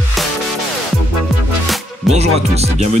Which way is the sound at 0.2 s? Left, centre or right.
Centre.